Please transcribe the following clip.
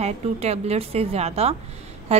है 2 टैबलेट से ज़्यादा।